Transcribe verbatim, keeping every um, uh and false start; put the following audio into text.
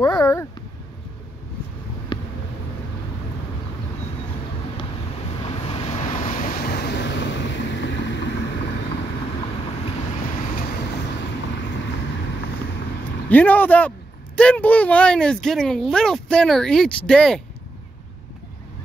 Were. You know, that thin blue line is getting a little thinner each day.